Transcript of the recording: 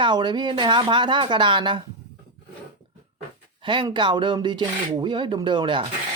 ก่าเลยพี่นะครับพระท่ากระดานนะ แห้งเก่าเดิมดีจริงโอ้โหพี่เอ้ยเดิมๆเลยอะ